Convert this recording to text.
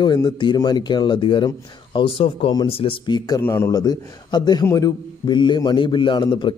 എന്ന് തീരുമാനിക്കാനുള്ള അധികാരം ഹൗസ് ഓഫ് കോമൺസിലെ സ്പീക്കറിനാണുള്ളത്. അദ്ദേഹം ഒരു ബില്ല് മണി ബില്ലാണെന്ന്